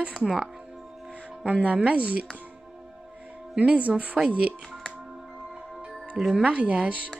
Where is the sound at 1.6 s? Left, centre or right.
Right.